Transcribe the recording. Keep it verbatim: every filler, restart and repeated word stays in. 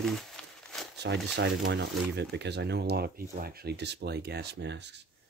So I decided why not leave it, because I know a lot of people actually display gas masks.